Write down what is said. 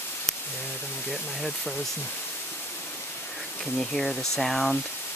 Yeah, I don't get my head frozen. Can you hear the sound?